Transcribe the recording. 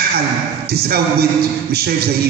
تسود، مش شايف زي.